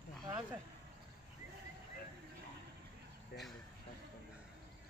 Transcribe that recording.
कहाँ से?